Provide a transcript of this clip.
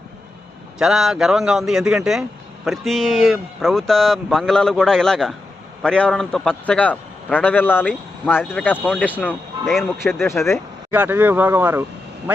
చాలా గర్వంగా ఉంది. ఎందుకంటే ప్రతి ప్రభుత్వ బంగ్లాలు కూడా ఇలాగా పర్యావరణంతో పచ్చగా ప్రడవెళ్ళాలి. మా హరిత వికాస్ ఫౌండేషన్ మెయిన్ ముఖ్య ఉద్దేశం అదే. అటవీ విభాగం వారు.